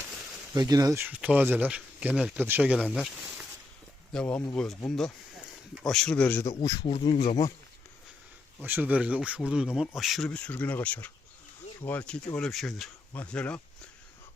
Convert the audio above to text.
Ve yine şu tazeler, genellikle dışa gelenler devamlı boyuyoruz. Bunda aşırı derecede uç vurduğun zaman aşırı bir sürgüne kaçar. Royal King öyle bir şeydir. Mesela.